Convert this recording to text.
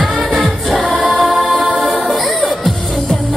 안아줘.